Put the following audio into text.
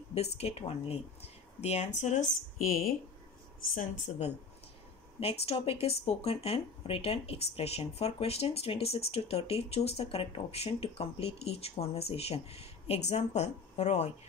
Biscuit only. The answer is A. Sensible. Next topic is spoken and written expression. For questions 26 to 30, choose the correct option to complete each conversation. Example, Roy.